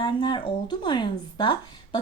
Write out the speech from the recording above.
Oldu mu aranızda?